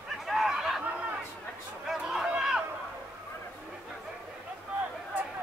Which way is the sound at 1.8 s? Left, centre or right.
Centre.